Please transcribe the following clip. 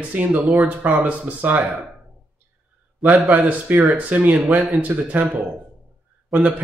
Seen the Lord's promised Messiah. Led by the Spirit, Simeon went into the temple. When the